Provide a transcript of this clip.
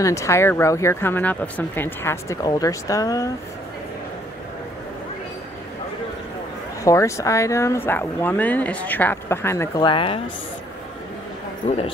An entire row here coming up of some fantastic older stuff. Horse items. That woman is trapped behind the glass. Ooh, there's